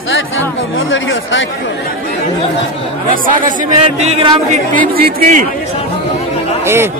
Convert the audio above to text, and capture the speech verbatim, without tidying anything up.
रस्साकसी में डी ग्राम की टीम जीत गई। ए।